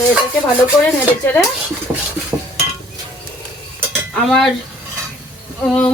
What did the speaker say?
এটাকে ভালো করে নেড়ে চেড়ে আমার।